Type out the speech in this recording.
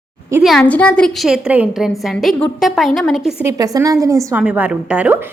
ఇది అంజనాద్రి క్షేత్ర ఎంట్రన్స్ అండి. గుట్ట పైన మనకి శ్రీ ప్రసన్నాంజనేయ స్వామి వారు ఉంటారు.